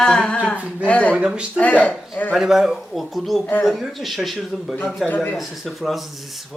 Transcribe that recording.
Komik Türk filmlerinde oynamıştır ya. Hani ben okuduğu okulları görünce şaşırdım böyle. İtalyan Lisesi, Fransız Lisesi.